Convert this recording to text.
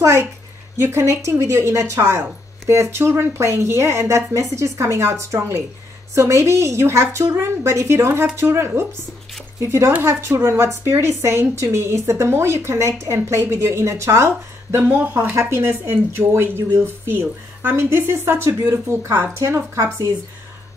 Like you're connecting with your inner child. There's children playing here, and that message is coming out strongly. So maybe you have children, but if you don't have children, oops. If you don't have children, what Spirit is saying to me is that the more you connect and play with your inner child, the more happiness and joy you will feel. I mean, this is such a beautiful card. Ten of Cups is